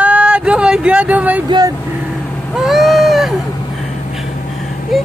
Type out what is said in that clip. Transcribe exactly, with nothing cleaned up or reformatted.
Oh my God, oh my God. Ah!